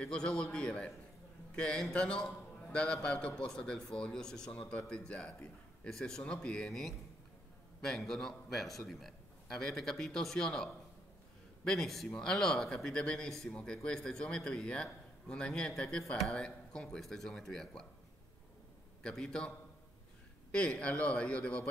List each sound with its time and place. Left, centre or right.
0.0 s a man's voice: centre
19.0 s a man's voice: centre
20.5 s a man's voice: centre